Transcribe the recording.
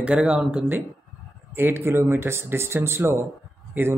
దగ్గరగా ఉంటుంది. 8 కిలోమీటర్స్ డిస్టెన్స్లో ఇది.